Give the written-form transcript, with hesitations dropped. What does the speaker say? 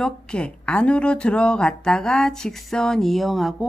이렇게 안으로 들어갔다가 직선 이형하고.